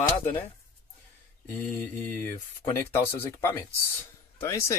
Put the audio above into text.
Né? E conectar os seus equipamentos. Então é isso aí.